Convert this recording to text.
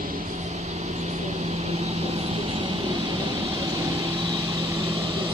(no speech)